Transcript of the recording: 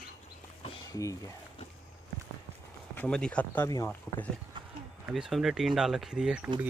ठीक है, तो मैं दिखाता भी हूँ आपको कैसे। अब इसमें हमने टीन डाल रखी थी, ये टूट गई।